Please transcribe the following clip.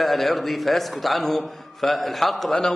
لعرضه فيسكت عنه. فالحق بأنه.